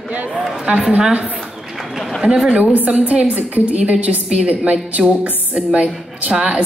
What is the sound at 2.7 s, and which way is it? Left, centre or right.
A woman's voice, right.